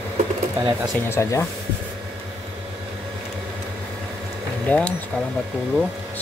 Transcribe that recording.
Kita lihat AC-nya saja. Ada skala 40.